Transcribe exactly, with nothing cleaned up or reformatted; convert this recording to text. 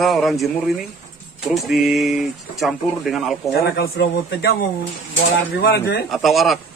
Orang jemur ini terus dicampur dengan alkohol. Karena kalau sudah mau pegang mau bolar di mana cuy? Atau arak.